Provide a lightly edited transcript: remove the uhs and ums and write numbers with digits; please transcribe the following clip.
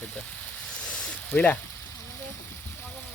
বুঝলা?